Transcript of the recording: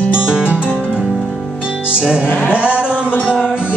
Said Adam McCarthy.